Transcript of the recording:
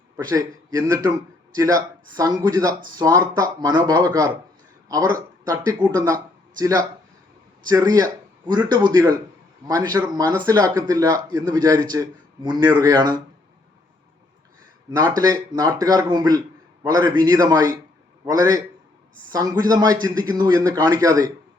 പക്ഷേ എന്നിട്ടും ചില സങ്കുചിത സ്വാർത്ഥ മനോഭാവക്കാർ അവർ തട്ടിക്കൂട്ടുന്ന ചില ചെറിയ കുരുട്ടുബുദ്ധികൾ മനുഷ്യർ മനസ്സിലാക്കത്തില്ല എന്ന് വിചാരിച്ച് മുന്നേറുകയാണ്. നാട്ടിലെ നാട്ടുകാർക്ക് മുമ്പിൽ വളരെ വിനീതമായി, വളരെ സങ്കുചിതമായി ചിന്തിക്കുന്നു എന്ന് കാണിക്കാതെ.